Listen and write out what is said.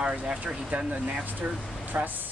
After he'd done the Napster press.